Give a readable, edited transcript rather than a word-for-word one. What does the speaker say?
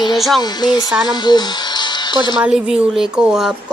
อยู่ในช่องเมษานำภูมิ ก็จะมารีวิวเลโก้ครับ